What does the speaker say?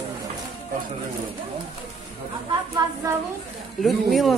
А как вас зовут? Людмила.